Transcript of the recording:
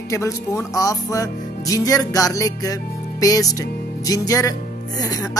Tablespoon of ginger garlic paste, ginger।